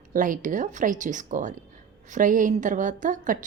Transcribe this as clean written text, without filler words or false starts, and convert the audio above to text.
లైట్గా ఫ్రై చేసుకోవాలి. ఫ్రై అయిన తర్వాత కట్